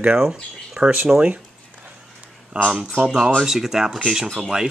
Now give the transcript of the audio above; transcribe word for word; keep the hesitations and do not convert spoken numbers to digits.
Go, personally. Um, twelve dollars, you get the application for life.